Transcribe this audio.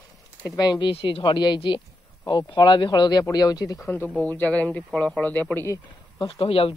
ସେଥିପାଇଁ ବି ସେ ଝଡ଼ି ଯାଇଛି। ଆଉ ଫଳ ବି ହଳଦିଆ ପଡ଼ିଯାଉଛି। ଦେଖନ୍ତୁ, ବହୁତ ଜାଗାରେ ଏମିତି ଫଳ ହଳଦିଆ ପଡ଼ିକି ନଷ୍ଟ ହୋଇଯାଉଛି।